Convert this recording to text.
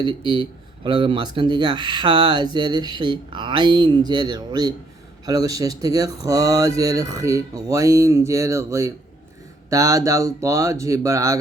ই, হলকের মাঝখান থেকে হা জের হি, আইন জের ই, হলকের শেষ থেকে খ জের খি, গইন জের গি, তা দাল ত জিহ্বার।